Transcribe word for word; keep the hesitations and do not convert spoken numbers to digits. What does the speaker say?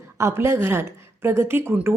आपल्या घरात प्रगती खुंटवू.